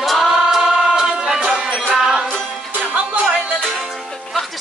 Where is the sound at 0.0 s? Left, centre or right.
Centre.